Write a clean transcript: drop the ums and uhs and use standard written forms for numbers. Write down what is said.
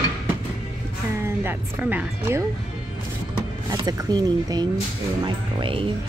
And that's for Matthew. That's a cleaning thing for your microwave.